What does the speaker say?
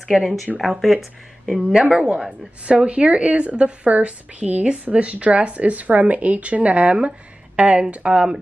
Let's get into outfit number one. So here is the first piece. This dress is from H&M, and